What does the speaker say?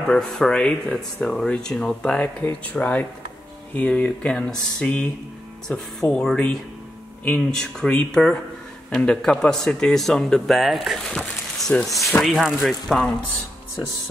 Harbor Freight, that's the original package, right? Here you can see it's a 40-inch creeper, and the capacity is on the back. It's a 300 pounds. It's a